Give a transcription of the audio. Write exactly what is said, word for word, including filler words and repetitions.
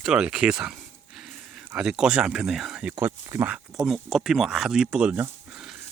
저렇게 개상. 아직 꽃이 안 폈네요. 이 꽃 피면, 꽃, 꽃 피면 아주 이쁘거든요.